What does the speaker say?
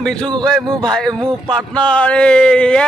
মিঠু গগৈ, মোৰ ভাই, মোৰ পাৰ্টনাৰ। এই।